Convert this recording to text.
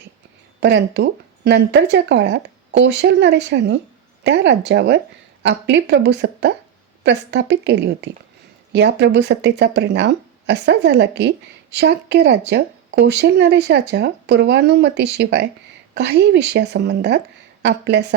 परंतु नंतरच्या काळात कोशल नरेशांनी त्या राज्यावर आपली प्रभुसत्ता प्रस्थापित केली होती. या प्रभुसत्तेचा परिणाम असा झाला की शाक्य राज्य कोशल नरेशाच्या पूर्वानुमतीशिवाय काही विषयासंबंधात आपल्या.